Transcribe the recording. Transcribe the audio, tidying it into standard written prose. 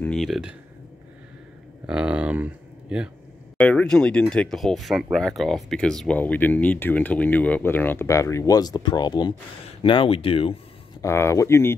Needed. Yeah. I originally didn't take the whole front rack off because, well, we didn't need to until we knew whether or not the battery was the problem. Now we do. What you need